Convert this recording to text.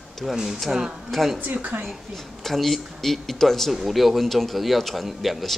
对啊，你看看只有看一遍，看一段是5、6分钟，可是要传2个小。